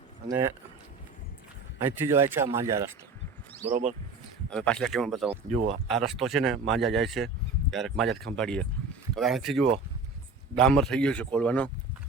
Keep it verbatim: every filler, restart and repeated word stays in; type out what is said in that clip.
અને અહીંથી જવાય છે આ માંજા રસ્તો, બરોબર. હવે પાછલા કેમ બતાવું. જુઓ, આ રસ્તો છે ને માંજા જાય છે, ક્યારેક માંજા ખંભાળીએ. હવે અહીંથી જુઓ, ડામર થઈ ગયો છે ખોલવાનો.